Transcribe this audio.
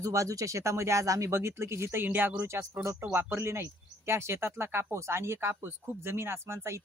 आजूबाजूच्या शेतामध्ये आज आम्ही बघितलं की जिथं इंडिया अग्रोचे आज प्रोडक्ट वापरले नाही त्या शेतातला कापूस आणि हे कापूस खूप जमीन आसमानचा.